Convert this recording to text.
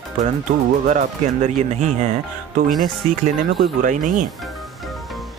परंतु अगर आपके अंदर ये नहीं है तो इन्हें सीख लेने में कोई बुराई नहीं है।